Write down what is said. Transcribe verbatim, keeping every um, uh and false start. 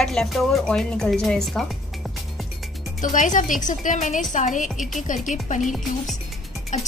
Left over oil निकल जाए इसका। तो गाइस आप देख सकते हैं मैंने सारे एक एक करके पनीर क्यूब्स।